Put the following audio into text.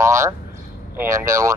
And we're